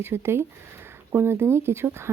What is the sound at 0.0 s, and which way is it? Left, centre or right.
Speech, right.